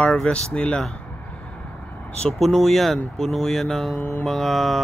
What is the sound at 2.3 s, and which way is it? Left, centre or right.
Speech, centre.